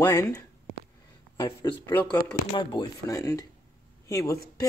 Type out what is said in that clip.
When I first broke up with my boyfriend, he was pissed.